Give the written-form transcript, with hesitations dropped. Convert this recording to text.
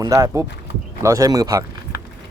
มุนได้ปุ๊บ เราใช้มือผลัก